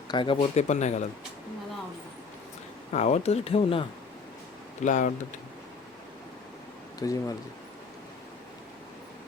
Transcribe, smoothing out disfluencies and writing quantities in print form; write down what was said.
काय काय पोर ते पण नाही घालत. मला आवडतं. आवडतं तर ठेव ना, तुला आवडतं ठेव, तुझी मर्जी.